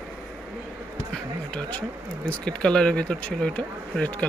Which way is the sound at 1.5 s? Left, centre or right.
Left.